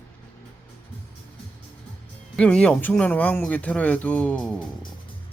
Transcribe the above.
지금 이 엄청난 화학무기 테러에도.